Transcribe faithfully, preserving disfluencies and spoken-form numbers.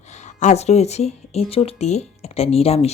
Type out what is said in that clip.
আজ রয়েছে এঁচোড় দিয়ে একটা নিরামিষ।